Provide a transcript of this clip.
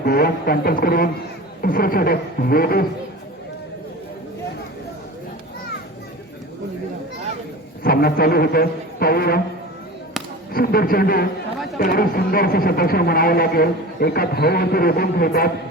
Goa Panthers कडून तिसरं षटक योगेश. सामना चालू होतोय, पाहूया. सुंदर चेंडू, तेवढं सुंदर असं क्षेत्ररक्षण म्हणावं लागेल. एका धावेवरती रोखून ठेवतात.